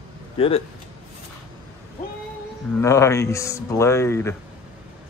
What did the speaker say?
Get it. Nice blade.